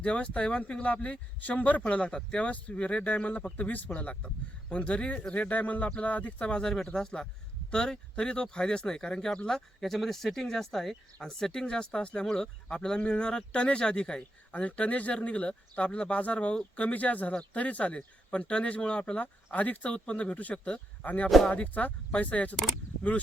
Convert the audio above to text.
ज्यावेळेस तैवान पिंकला आपली 100 फळं लागतात, त्यावेळेस रेड डायमंडला फक्त 20 फळं लागतात. पण जरी रेड डायमंडला आपल्याला अधिकचा बाजार भेटत असला तरी तो फायद्याच नाही, कारण की आपल्याला याच्यामध्ये सेटिंग जास्त आहे आणि सेटिंग जास्त असल्यामुळं आपल्याला मिळणारं टनेज अधिक आहे. आणि टनेज जर निघलं तर आपल्याला बाजारभाव कमी जास्त झाला तरी चालेल, पण टनेजमुळं आपल्याला अधिकचं उत्पन्न भेटू शकतं आणि आपल्याला अधिकचा पैसा याच्यातून मिळू.